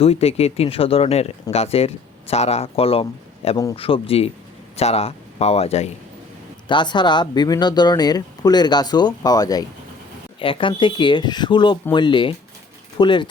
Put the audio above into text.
200 থেকে 300 ধরনের গাছের চারা, কলম এবং সবজি চারা পাওয়া যায়। তাছাড়া বিভিন্ন ধরনের ফুলের গাছও পাওয়া যায়। এখান থেকে সুলভ মূল্যে ফুলের।